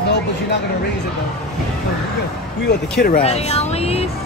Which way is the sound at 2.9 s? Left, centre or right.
Left.